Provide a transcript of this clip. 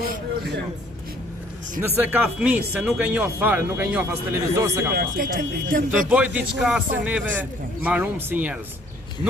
Nëse ka fëmijë, se nuk e njoh fare, nuk e njoh as televizor s'e kam parë. Të boj diçka se neve marum si njerëz.